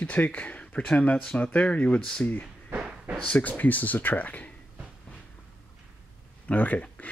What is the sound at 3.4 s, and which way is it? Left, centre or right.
Speech, left.